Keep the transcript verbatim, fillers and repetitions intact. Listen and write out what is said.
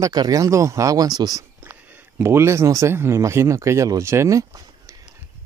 Anda carreando agua en sus bules, no sé, me imagino que ella los llene.